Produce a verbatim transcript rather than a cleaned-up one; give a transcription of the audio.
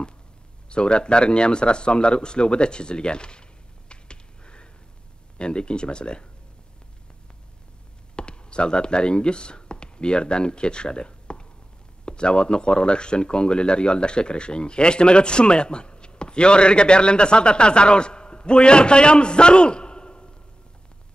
Suratlar nemis rassomlari uslubida chizilgan. Endi ikkinchi masala. Soldatlaringiz bu yerdan ketishadi. Zavodni qo'riqlash uchun ko'ngillilar yollashga kirishing. Hech nimaga tushunmayapman. Fyurerga Berlinda soldatlar zarur. Bu yerda ham zarur.